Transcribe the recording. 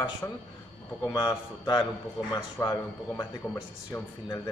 Passion, un poco más frutal, un poco más suave, un poco más de conversación final de